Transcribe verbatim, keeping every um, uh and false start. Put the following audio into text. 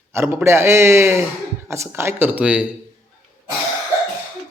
अरे बबड्या, ए, असं काय करतोय?